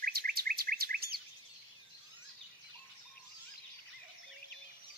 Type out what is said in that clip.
(no speech)